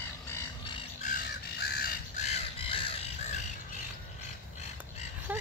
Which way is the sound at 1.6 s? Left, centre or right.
Left.